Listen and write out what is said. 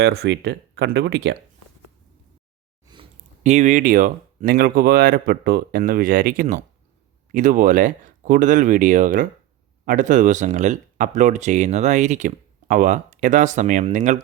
Feet കണ്ടുപിടിക്കാം. ഈ video നിങ്ങൾക്ക് ഉപകാരപ്പെട്ടു എന്ന് വിചാരിക്കുന്നു. ഇതുപോലെ കൂടുതൽ വീഡിയോകൾ അടുത്ത ദിവസങ്ങളിൽ അപ്ലോഡ് ചെയ്യുന്നതായിരിക്കും. അവ യഥാസമയം നിങ്ങൾ.